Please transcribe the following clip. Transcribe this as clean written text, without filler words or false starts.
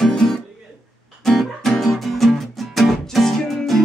Just can.